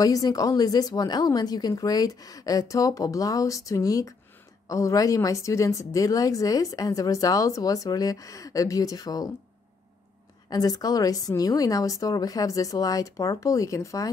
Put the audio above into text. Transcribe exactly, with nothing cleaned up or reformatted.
By using only this one element, you can create a top or blouse, tunic. Already my students did like this, and the results was really beautiful. And this color is new. In our store we have this light purple, you can find.